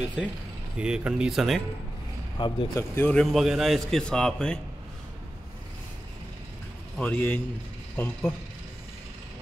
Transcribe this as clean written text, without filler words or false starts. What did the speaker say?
से ये कंडीशन है, आप देख सकते हो। रिम वगैरह इसके साफ हैं। और ये पंप।